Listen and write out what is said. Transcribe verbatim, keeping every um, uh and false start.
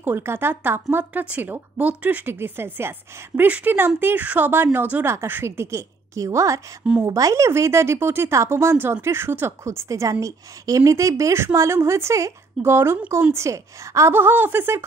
কলকাতার তাপমাত্রা ছিল বত্রিশ ডিগ্রি সেলসিয়াস। বৃষ্টি নামতে সবার নজর আকাশের দিকে। কেউ আর মোবাইলে ওয়েদার রিপোর্টে তাপমান যন্ত্রের সূচক খুঁজতে যাননি। এমনিতেই বেশ মালুম হয়েছে গরম কমছে। আবহাওয়া অফিসের।